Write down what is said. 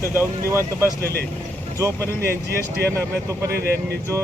जाऊन निवांत बसलेले. जोपर्यंत यांची ST येणार नाही तोपर्यंत यांनी जो.